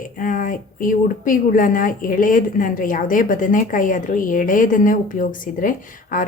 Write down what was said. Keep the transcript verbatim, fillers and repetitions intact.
ಈ ಉಡುಪಿ ಗುಳ್ಳನ ಎಳೆದು, ಅಂದರೆ ಯಾವುದೇ ಬದನೆಕಾಯಿ ಆದರೂ ಎಳೆಯದನ್ನೇ ಉಪಯೋಗಿಸಿದರೆ.